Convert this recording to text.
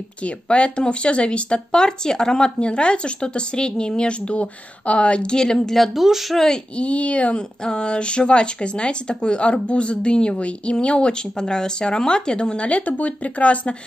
Поэтому все зависит от партии. Аромат мне нравится, что-то среднее между гелем для душа и жвачкой, знаете, такой арбузо-дыневый. И мне очень понравился аромат, я думаю, на лето будет прекрасно.